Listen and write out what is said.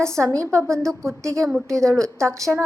ಸಮೀಪ ಬಂದು ಕುತ್ತಿಗೆ ಮುಟ್ಟಿದಳು. ತಕ್ಷಣ.